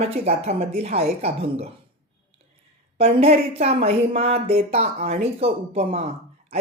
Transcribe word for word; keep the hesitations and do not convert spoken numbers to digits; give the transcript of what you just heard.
गाथामधील हा एक अभंग. पंढरीचा महिमा देता आणिक उपमा.